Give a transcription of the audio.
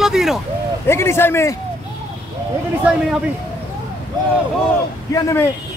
තියෙනවා. ඒක නිසායි මේ අපි කියන්නේ මේ.